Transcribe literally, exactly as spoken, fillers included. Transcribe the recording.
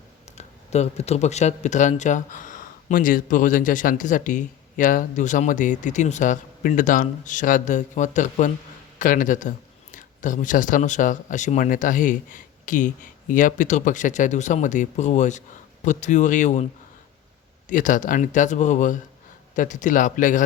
तर पितृपक्षात पितरांच्या म्हणजेच पूर्वजांच्या शांतीसाठी या दिवसामध्ये तिथीनुसार पिंडदान, श्राद्ध किंवा तर्पण करण्यात येतं. धर्मशास्त्रानुसार अशी मान्यता आहे की या पितृपक्षाच्या दिवसामध्ये पूर्वज पृथ्वीवर येऊन येतात आणि त्याचबरोबर त्या तिथीला आपल्या घरात.